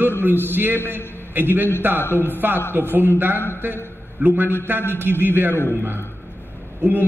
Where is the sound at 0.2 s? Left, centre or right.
Right.